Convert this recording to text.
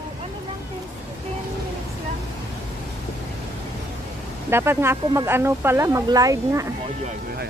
Ano lang, 10 minutes lang. Dapat nga ako mag-ano pala, mag-live nga. 我以為佢係。